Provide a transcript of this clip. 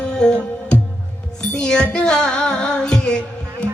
เสียได้